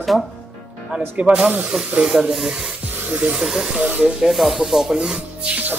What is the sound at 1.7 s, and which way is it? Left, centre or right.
Speech, centre.